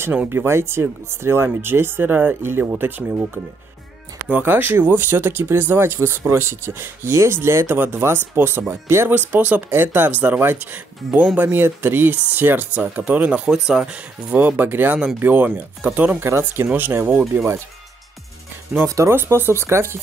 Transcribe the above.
Убивайте стрелами Джестера или вот этими луками. Ну а как же его все-таки призывать, вы спросите? Есть для этого два способа. Первый способ — это взорвать бомбами три сердца, которые находятся в багряном биоме, в котором как раз таки нужно его убивать. Ну а второй способ — скрафтить.